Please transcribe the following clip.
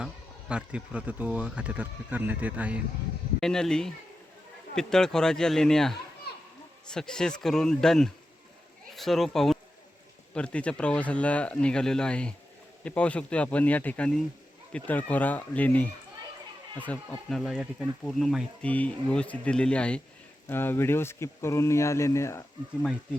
भारतीय पुरातत्व खात्यातर्फे करण्यात येत आहे. फायनली पितळखोराच्या लेण्या सक्सेस करून डन सर्व पाहून परतीच्या प्रवासाला निघालेलो आहे. हे पाहू शकतो आपण या ठिकाणी पितळखोरा लेणी असं आपल्याला या ठिकाणी पूर्ण माहिती व्यवस्थित दिलेली आहे. व्हिडिओ स्किप करून या लेण्याची माहिती.